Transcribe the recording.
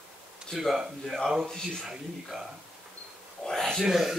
제가 이제 ROTC 사기니까 오래전에.